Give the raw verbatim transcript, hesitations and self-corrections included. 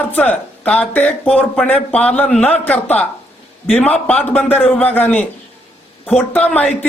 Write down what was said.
काटेकोरपणे पालन न करता भीमा पाटबंधारे विभागाने खोटा माहिती.